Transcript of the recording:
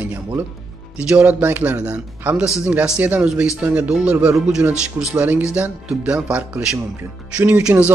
Bo'lib, tijorat banklaridan hamda sizning Rossiyadan O'zbekistonga dollar va rubl jo'natish kurslaringizdan tubdan farq qilishi mumkin. Shuning uchun.